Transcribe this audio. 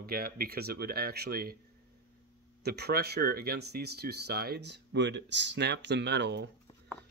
Gap, because it would actually, the pressure against these two sides would snap the metal.